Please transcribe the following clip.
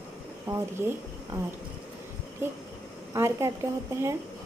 और ये आर, ठीक। Are cap क्या होता है?